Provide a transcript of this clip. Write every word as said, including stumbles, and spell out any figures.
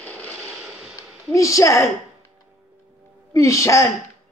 Michel! Michel!